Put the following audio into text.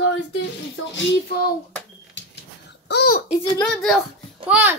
Guys, this is so evil. Oh, it's another one.